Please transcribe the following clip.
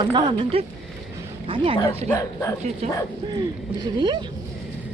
안 나왔는데? 아니야, 수리. 그죠? 우리 수리?